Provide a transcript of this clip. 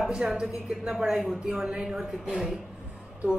आप भी जानते हो कि कितना पढ़ाई होती है ऑनलाइन और कितनी नहीं। तो।